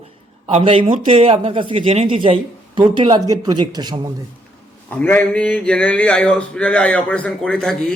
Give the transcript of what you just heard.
আমরা এই মুহূর্তে আপনার কাছ থেকে জেনে নিতে চাই টোটাল আজকের প্রজেক্টটা সম্বন্ধে। আমরা এমনি জেনারেলি I হসপিটালে I operation করে থাকি।